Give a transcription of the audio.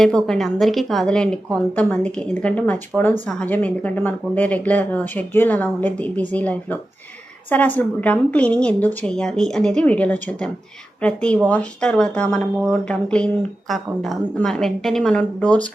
అయిపోకండి, అందరికీ కాదులేండి, కొంతమందికి. ఎందుకంటే మర్చిపోవడం సహజం, ఎందుకంటే మనకు ఉండే రెగ్యులర్ షెడ్యూల్ అలా ఉండేది బిజీ లైఫ్లో. సరే, అసలు డ్రమ్ క్లీనింగ్ ఎందుకు చేయాలి అనేది వీడియోలో చూద్దాం. ప్రతి వాష్ తర్వాత మనము డ్రమ్ క్లీన్ కాకుండా వెంటనే మనం డోర్స్